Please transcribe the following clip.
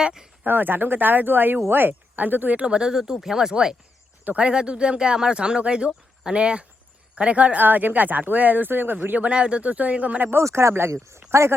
જાટું કે તારે જો આવ્યું હોય અને તો તું એટલો બધો જો તું ફેમસ હોય તો ખરેખર તું એમ કે અમારો સામનો કરી દો. અને ખરેખર જેમ કે આ જાટુએ દોસ્તો જેમ કે વિડીયો બનાવ્યો તો દોસ્તો એમ કે મને બહુ જ ખરાબ લાગ્યું ખરેખર.